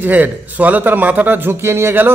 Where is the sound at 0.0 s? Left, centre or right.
Right.